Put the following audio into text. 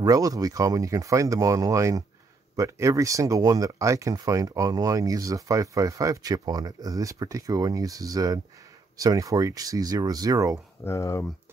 Relatively common. You can find them online, but every single one that I can find online uses a 555 chip on it. This particular one uses a 74HC00.